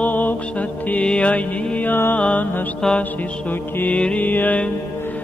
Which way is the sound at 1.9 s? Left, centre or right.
Left.